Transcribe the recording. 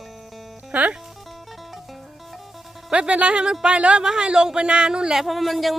ฮะ ไม่เป็นไรให้มันไปเลย ว่าให้ลงไปนานู่นแหละ เพราะว่ามันยัง